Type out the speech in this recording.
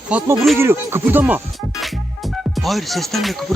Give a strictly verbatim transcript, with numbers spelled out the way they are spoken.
Fatma buraya geliyor. Kıpırdama. Hayır, seslenme, kıpırdama.